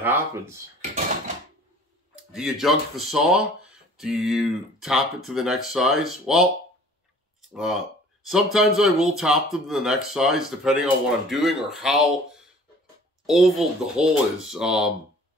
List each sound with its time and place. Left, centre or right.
0.0 s speech: centre
0.7 s a sound: right
2.1 s speech: centre
7.4 s speech: centre